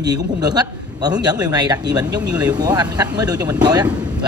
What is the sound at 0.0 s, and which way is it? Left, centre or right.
Speech, centre.